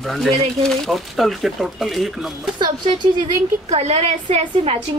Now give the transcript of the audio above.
ये देखिए टोटल के टोटल एक नंबर। सबसे अच्छी चीज है इनकी कलर ऐसे ऐसे मैचिंग।